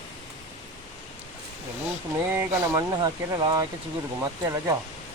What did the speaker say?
Ini mega na manna hakira la ke cigu mate la jo.